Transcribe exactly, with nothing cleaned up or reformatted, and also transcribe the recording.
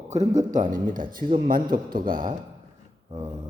그런 것도 아닙니다. 직업 만족도가 어,